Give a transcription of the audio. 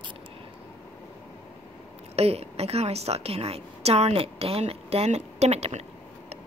Wait, I can't restart, can I? Darn it, damn it, damn it, damn it, damn it.